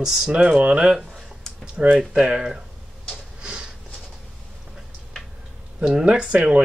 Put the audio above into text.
Snow on it right there. The next thing I'm going